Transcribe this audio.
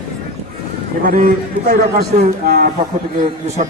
এবারে টুকাই রকার্সের পক্ষ থেকে একটি শট।